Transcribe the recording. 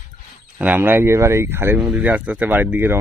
আর আমরা এবার এই খালের মধ্যে দিয়ে আস্তে আস্তে বাড়ির দিকে।